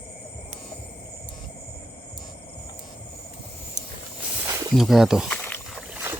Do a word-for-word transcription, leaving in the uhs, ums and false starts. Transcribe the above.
Ano kaya to?